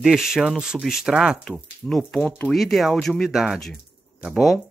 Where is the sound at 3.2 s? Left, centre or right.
Centre.